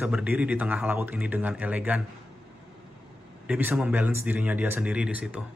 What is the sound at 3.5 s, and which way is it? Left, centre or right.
Speech, centre.